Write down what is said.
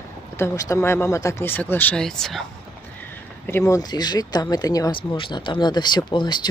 Потому что моя мама так не соглашается. Ремонт и жить там это невозможно. Там надо все полностью.